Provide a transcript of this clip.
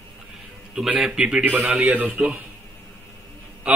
तो मैंने पीपीटी बना लिया दोस्तों।